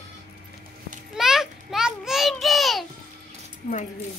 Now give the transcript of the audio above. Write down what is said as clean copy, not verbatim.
ମାଛ୍।